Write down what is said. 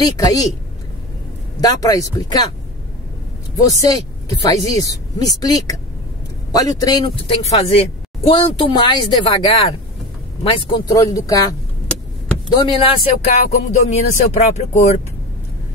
Explica aí. Dá para explicar? Você que faz isso, me explica. Olha o treino que tu tem que fazer. Quanto mais devagar, mais controle do carro. Dominar seu carro como domina seu próprio corpo.